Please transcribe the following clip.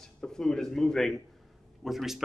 The fluid is moving with respect.